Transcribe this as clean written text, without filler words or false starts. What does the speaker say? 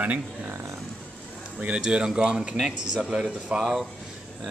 Running. We're going to do it on Garmin Connect. He's uploaded the file.